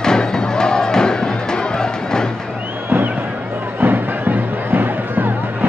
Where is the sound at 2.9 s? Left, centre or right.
Right.